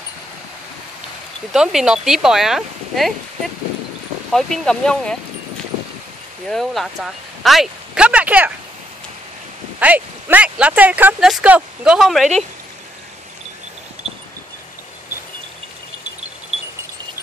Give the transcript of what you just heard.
You don't be naughty boy 啊！海邊咁樣嘅，妖邋遢。哎，come back here！哎，Mac, Latte, come, let's go. Go home already.